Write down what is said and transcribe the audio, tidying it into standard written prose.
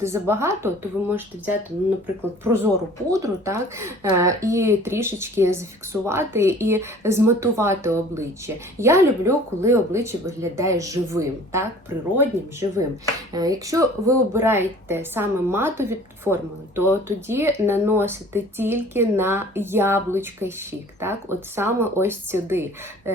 Забагато, то ви можете взяти, ну, наприклад, прозору пудру, так, і трішечки зафіксувати і зматувати обличчя. Я люблю, коли обличчя виглядає живим, так, природнім, живим. Якщо ви обираєте саме матові формули, то тоді наносите тільки на яблучка щік, так, от саме ось сюди.